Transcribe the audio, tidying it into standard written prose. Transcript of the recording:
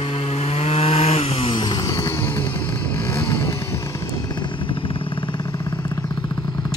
(no speech)